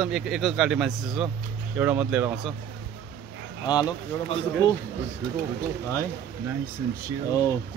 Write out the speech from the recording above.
एक एक काटे मान्छे छ, एउटा मात्रै लिएर आउँछ। हेलो, एउटा मात्रै है। Nice and chill. Oh.